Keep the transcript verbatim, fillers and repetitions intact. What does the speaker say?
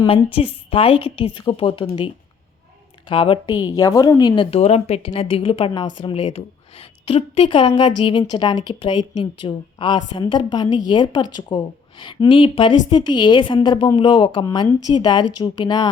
మంచి స్థాయికి తీసుకుపోతుంది. కాబట్టి ఎవరు నిన్ను దూరం పెట్టినా దిగులు పడనవసరం లేదు. తృప్తికరంగా జీవించడానికి ప్రయత్నించు. ఆ సందర్భాన్ని ఏర్పరచుకో. నీ పరిస్థితి ఏ సందర్భంలో ఒక మంచి దారి చూపినా.